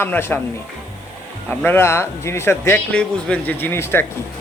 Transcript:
সামনাসামনি। আপনারা জিনিসটা দেখলেই বুঝবেন যে জিনিসটা কি।